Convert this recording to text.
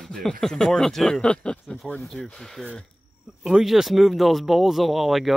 It's important too. It's important too, for sure. We just moved those bowls a while ago.